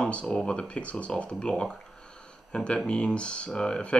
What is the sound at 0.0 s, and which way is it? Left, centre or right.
Speech, centre.